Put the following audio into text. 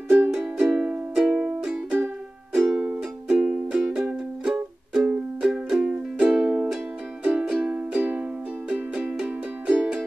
(no speech)